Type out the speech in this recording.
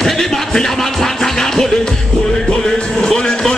Anybody a man pants and pull it, pull it, pull it, pull it, pull.